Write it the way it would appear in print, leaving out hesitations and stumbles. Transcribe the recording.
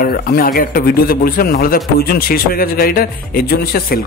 আমি আগে একটা ভিডিওতে বলেছিলাম, নাহলে তার প্রয়োজন শেষ হয়ে গেছে গাড়িটা, এর জন্য সে সেল।